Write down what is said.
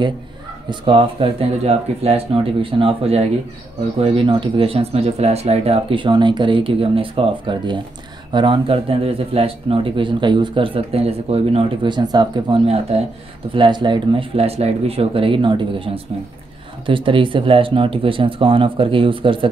इसको ऑफ़ करते हैं तो जो आपकी flash notification of हो जाएगी और कोई भी नोटिफिकेशंस में जो फ्लैश लाइट है आपकी शो नहीं करेगी क्योंकि हमने इसको ऑफ़ कर दिया है। और ऑन करते हैं तो जैसे फ्लैश नोटिफिकेशन का यूज़ कर सकते हैं, जैसे कोई भी नोटिफिकेशन आपके फ़ोन में आता है तो फ्लैश लाइट में फ्लैश लाइट भी शो करेगी नोटिफिकेशंस में। तो इस तरीके से फ्लैश नोटिफिकेशंस को ऑन ऑफ करके यूज़ कर सकते।